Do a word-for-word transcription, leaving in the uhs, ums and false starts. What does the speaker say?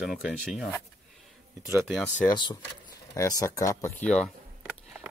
No cantinho, ó. E tu já tem acesso a essa capa aqui, ó.